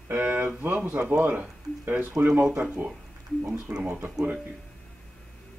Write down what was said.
Vamos agora escolher uma outra cor. Vamos escolher uma outra cor aqui.